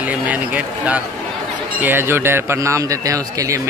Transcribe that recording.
लिए main gate डाक ये है, जो डेर प्रणाम देते हैं उसके लिए।